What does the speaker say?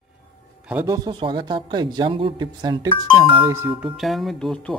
Hello दोस्तों, स्वागत है आपका exam Guru tips and tricks के हमारे इस यूट्यूब चैनल में। दोस्तों